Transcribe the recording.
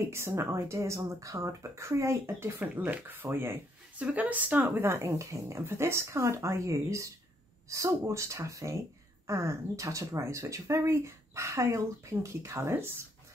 And ideas on the card, but create a different look for you. So we're going to start with our inking, and for this card I used Saltwater Taffy and Tattered Rose, which are very pale pinky colours.